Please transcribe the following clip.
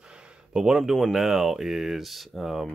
But what I'm doing now is